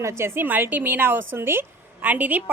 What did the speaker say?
వచ్చేసి మల్టీ మీనా వస్తుంది. అండ్ ఇది.